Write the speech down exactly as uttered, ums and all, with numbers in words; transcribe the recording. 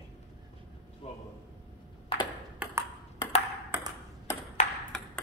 Twelve eleven.